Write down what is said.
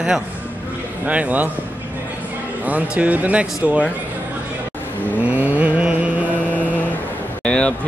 Hell. Alright, well, on to the next store. Ended up